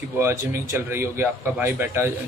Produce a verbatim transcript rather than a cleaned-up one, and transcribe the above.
Gymming चल रही होगी, आपका भाई बैठा।